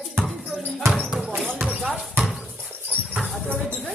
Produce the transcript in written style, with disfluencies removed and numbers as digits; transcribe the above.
Zoli, bon, nou gard. Atann, lé.